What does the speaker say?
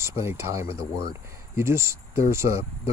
Spending time in the Word. There's a